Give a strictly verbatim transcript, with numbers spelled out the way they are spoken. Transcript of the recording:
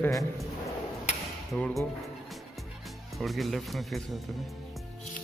है रोड को, रोड के लेफ्ट में फेस करते हुए।